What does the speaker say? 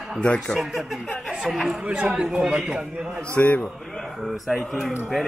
D'accord. Nous sommes des combattants. C'est bon. Ça a été une belle.